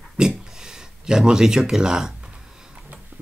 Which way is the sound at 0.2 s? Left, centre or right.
Centre.